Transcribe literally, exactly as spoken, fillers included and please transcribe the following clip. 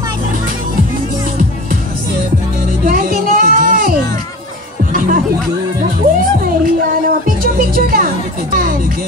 Twenty-nine. Ay, naku, nahihiya naman. Picture, picture lang.